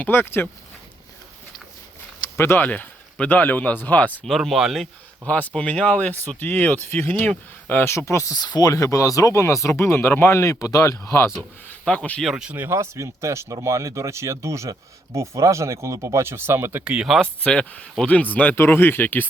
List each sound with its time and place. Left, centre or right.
0.0 s speech: left
2.3 s speech: left
2.6 s speech: left
4.3 s speech: centre
5.3 s speech: left
7.9 s speech: left
8.4 s speech: left
8.7 s speech: left
11.7 s speech: left
12.2 s speech: centre
12.5 s speech: right
16.8 s speech: centre
17.2 s speech: centre; by 19.3 s left